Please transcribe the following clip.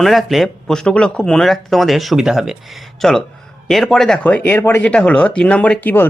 মনে রাখলে প্রশ্নগুলো খুব মনে রাখতে তোমাদের সুবিধা হবে। চলো এরপরে দেখো, এরপরে যেটা হলো 3 নম্বরে কি বলছে।